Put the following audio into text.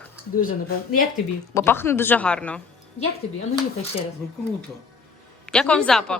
Дуже напевно. Як тобі? Бо пахне дуже гарно. Як тобі? А ну нюхай ще раз. Ну круто. Як вам запах?